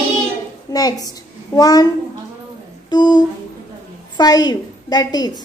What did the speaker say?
Next, 1, 2, 5, that is.